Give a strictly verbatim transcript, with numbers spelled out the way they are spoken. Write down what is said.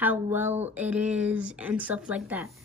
How well it is and stuff like that.